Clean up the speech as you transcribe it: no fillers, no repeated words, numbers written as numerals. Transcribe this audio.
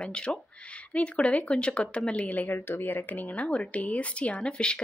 உடஞ்சிரும். இது கூடவே கொஞ்சம் கொத்தமல்லி இலைகள் தூவி இறக்குனீங்கன்னா ஒரு டேஸ்டியான ஃபிஷ்.